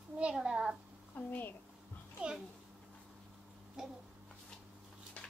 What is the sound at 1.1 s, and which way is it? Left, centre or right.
Speech, left.